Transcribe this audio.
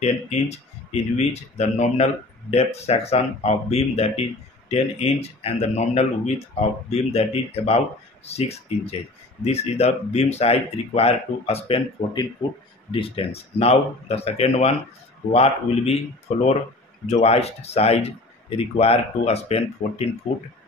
10 inch, in which the nominal depth section of beam, that is 10 inch, and the nominal width of beam, that is about 6 inches. This is the beam size required to span 14 foot distance. Now the second one, what will be floor joist size required to span 14 foot